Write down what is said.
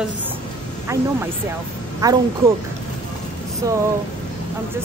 I know myself. I don't cook. So I'm just